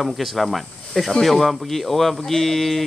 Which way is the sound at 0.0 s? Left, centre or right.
Centre.